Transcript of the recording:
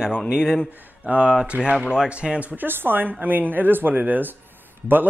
I don't need him to have relaxed hands, which is fine. I mean, it is what it is. But